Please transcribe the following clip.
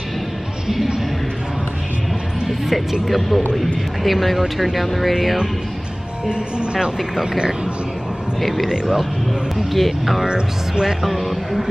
He's such a good boy. I think I'm going to go turn down the radio. I don't think they'll care. Maybe they will. Get our sweat on.